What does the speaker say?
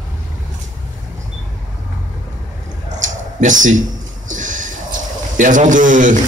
Merci. Et avant de